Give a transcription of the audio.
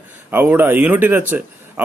आवडा unity रच।